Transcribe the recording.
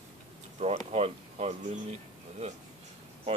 It's bright, high luminy.